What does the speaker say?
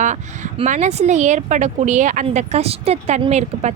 மனசில் ஏற்படக்கூடிய அந்த கஷ்டத்தன்மை இருக்குது.